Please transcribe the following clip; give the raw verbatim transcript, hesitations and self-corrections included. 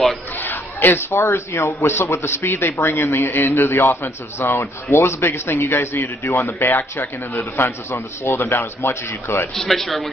As far as, you know, with, with the speed they bring in the into the offensive zone, what was the biggest thing you guys needed to do on the back check and in the defensive zone to slow them down as much as you could? Just make sure everyone